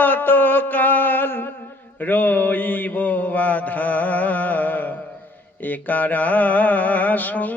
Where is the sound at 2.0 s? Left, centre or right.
Left.